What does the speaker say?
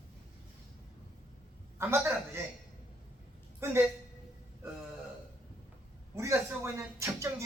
안 맞더라는 거지. 근데 우리가 쓰고 있는 측정기.